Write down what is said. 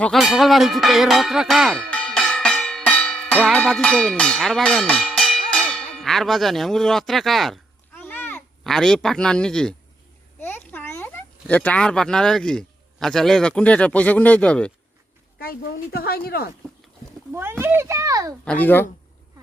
সকাল সকাল বার হয়েছি। এ রথটা কার? ও আর বাজিতে হবে নি, আর বাজানি, আর বাজানি। আমি বলি রথটা কার? আর এ পার্টনার নাকি? এ টাহার পার্টনার আর কি। আচ্ছা লে, কোনটা এটা পয়সা কোনটা দিতে হবে? কাই বৌনি তো হয়নি রথ। আর দি দাও।